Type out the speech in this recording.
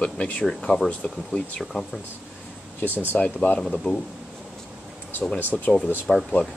But make sure it covers the complete circumference just inside the bottom of the boot, so when it slips over the spark plug,